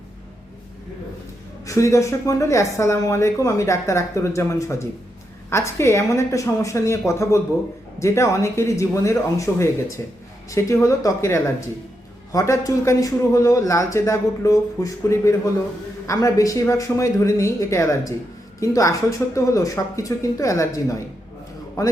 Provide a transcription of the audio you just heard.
সুধী দর্শক মণ্ডলী, আসসালামু আলাইকুম। আমি ডাক্তার আখতারুজ্জামান সজীব। আজকে এমন একটা সমস্যা নিয়ে কথা বলবো যেটা অনেকেরই জীবনের অংশ হয়ে গেছে, সেটি হলো ত্বকের অ্যালার্জি। হঠাৎ চুলকানি শুরু হলো, লালচে দাগ উঠলো, ফুসকুড়ি বের হলো, আমরা বেশিরভাগ সময় ধরে নিই এটা অ্যালার্জি, কিন্তু আসল সত্য হলো সব কিছু কিন্তু অ্যালার্জি নয়। অনেক।